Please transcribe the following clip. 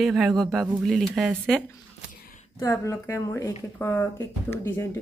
ভাৰ্গৱ বাবু বুলি লিখাই আছে। তো আপোনালোকে মোৰ এই কেকটো ডিজাইনটো।